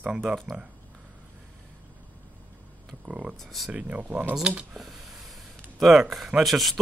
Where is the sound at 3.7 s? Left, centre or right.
Right.